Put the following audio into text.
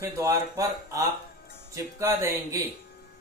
द्वार पर आप चिपका देंगे।